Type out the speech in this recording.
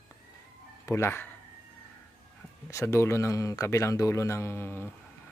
Pula. Sa dulo ng kabilang dulo ng.